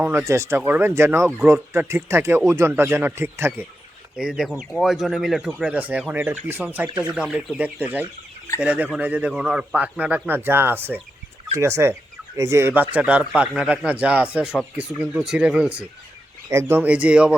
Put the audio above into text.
খাওয়ানোর চেষ্টা করবেন যেন গ্রোথটা ঠিক থাকে, ওজনটা যেন ঠিক থাকে। এই যে দেখুন কয়জনে মিলে ঠুকরাইতেছে। এখন এটার পিছন সাইডটা যদি আমরা একটু দেখতে যাই তাহলে দেখুন, এই যে দেখুন ওর পাকনা টাকনা যা আছে, ঠিক আছে, এই যে এই বাচ্চাটার পাকনা টাকনা যা আছে সব কিছু কিন্তু ছিঁড়ে ফেলছে একদম। এই যে এই অবস্থা।